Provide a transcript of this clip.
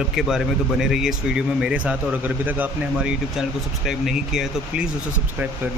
के बारे में, तो बने रहिए इस वीडियो में मेरे साथ। और अगर अभी तक आपने हमारे यूट्यूब चैनल को सब्सक्राइब नहीं किया है तो प्लीज़ उसे सब्सक्राइब कर।